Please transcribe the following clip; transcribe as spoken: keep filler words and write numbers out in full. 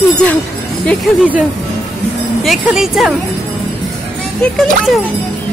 Yakalayacağım. Yakalayacağım. Yakalayacağım. Yakalayacağım.